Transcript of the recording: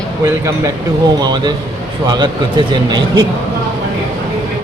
Welcome back to home, আমাদের স্বাগত করছে চেন্নাই।